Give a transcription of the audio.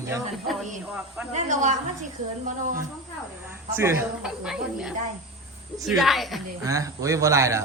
เดี๋ยวเอานี่ออกก่อน นั่นก็ว่ามันสิเขินบ่เนาะ รองเท้าเดี๋ยววะ ซื้อ เขินพอดีได้ ซื้อ ได้ ฮะโอ้ยบ่ได้ละ